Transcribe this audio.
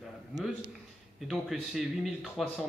La Meuse. Et donc ces 8300